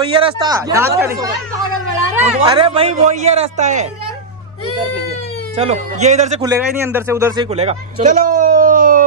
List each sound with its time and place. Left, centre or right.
0.1 s a man's voice: centre
5.6 s a man's voice: right
7.5 s speech: right